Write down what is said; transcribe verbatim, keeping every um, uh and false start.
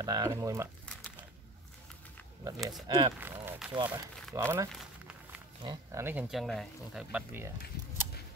ដាលនេះមួយមកបិទវាស្អាតជាប់ជាប់ណាអានេះក៏អញ្ចឹងដែរយើងត្រូវបិទវា។